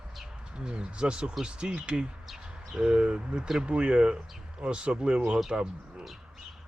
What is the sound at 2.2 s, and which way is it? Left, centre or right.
Bird, centre.